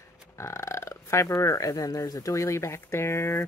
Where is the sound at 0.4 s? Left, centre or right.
Left.